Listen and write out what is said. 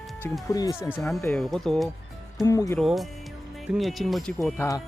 지금 풀이 쌩쌩한데요. 이것도 분무기로 등에 짊어지고 다